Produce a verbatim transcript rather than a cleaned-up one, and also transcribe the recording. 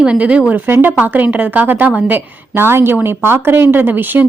வந்தது ஒரு ஃப்ரெண்டை பாக்குறேன்றதுக்காக தான் வந்தேன். நான் இங்க உன்னை பாக்குறேன்ற அந்த விஷயம்.